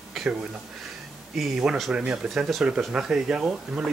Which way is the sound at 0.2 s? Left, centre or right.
Centre.